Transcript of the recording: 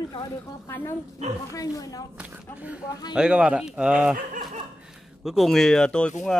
Đấy các bạn ạ, cuối cùng thì tôi cũng.